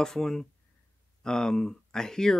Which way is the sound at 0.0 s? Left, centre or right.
Centre.